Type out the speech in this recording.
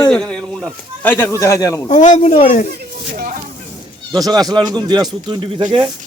এই দেখো, দেখা যায় এনামুল। আমার মনে হয়। দর্শক, আসসালামু আলাইকুম, দিনাজপুর 20 থেকে।